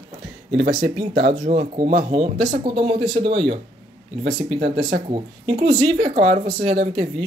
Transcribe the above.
Ele vai ser pintado de uma cor marrom, dessa cor do amortecedor aí, ó. Ele vai ser pintado dessa cor. Inclusive, é claro, vocês já devem ter visto.